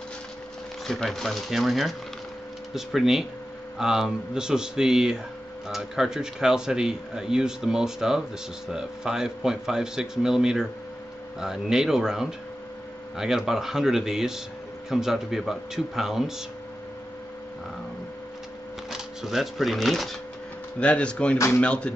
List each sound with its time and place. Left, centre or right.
0.8 s speech: centre
18.9 s speech: centre
20.8 s speech: centre